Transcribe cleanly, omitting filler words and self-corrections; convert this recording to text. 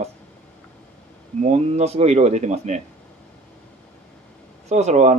ものすごい色が出てますね。そろそろ。